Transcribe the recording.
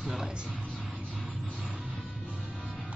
Res.